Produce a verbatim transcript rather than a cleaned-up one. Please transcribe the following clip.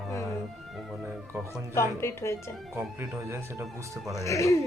আর মানে কখন যে কমপ্লিট হয়ে যায়। কমপ্লিট হয়ে যায় সেটা বুঝতে পারা যায় না।